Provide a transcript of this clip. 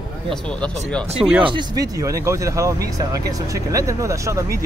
That's what we are. So if you watch this video and then go to the Halal Meat Center and get some chicken, let them know that Shut Up Media.